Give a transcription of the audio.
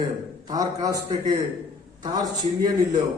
তার কাছ থেকে তার ছিনিয়ে নিলেও।